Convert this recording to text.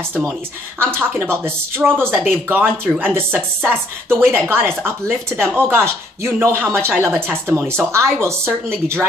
Testimonies. I'm talking about the struggles that they've gone through and the success, the way that God has uplifted them. Oh gosh, you know how much I love a testimony. So I will certainly be dragging